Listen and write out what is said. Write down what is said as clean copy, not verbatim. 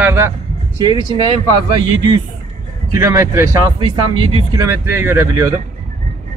Şehir içinde en fazla 700 kilometre, şanslıysam 700 kilometreye görebiliyordum.